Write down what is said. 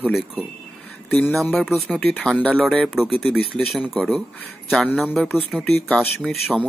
লেখো। 3 নম্বর প্রশ্নটি, ঠান্ডা লড়াইয়ের প্রকৃতি বিশ্লেষণ করো। 4 নম্বর প্রশ্নটি, কাশ্মীর।